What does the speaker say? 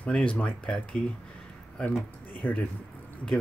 My name is Mike Patke. I'm here to give